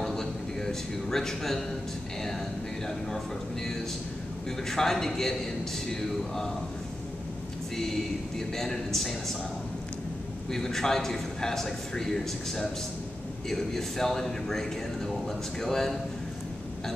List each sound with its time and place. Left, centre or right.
0.0 s a sound: centre
4.6 s a man's voice: centre
8.4 s a man's voice: centre
10.5 s a man's voice: centre